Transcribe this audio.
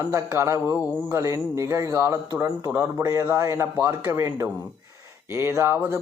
அந்த கனவு உங்களின் நிகழ்காலத்துடன் தொடர்புடையதா என பார்க்க வேண்டும். ஏதாவது